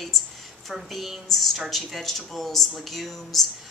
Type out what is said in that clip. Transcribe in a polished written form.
From beans, starchy vegetables, legumes.